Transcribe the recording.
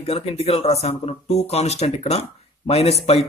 కనుక ఇంటిగ్రల్ రాసాం అనుకున్నాం, 2 కాన్స్టెంట్ ఇక్కడ మైనస్ పై.